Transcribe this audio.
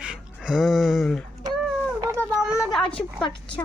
Ha. Baba, ben bunu bir açıp bakacağım.